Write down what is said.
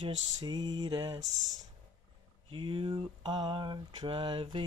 Seat as you are driving.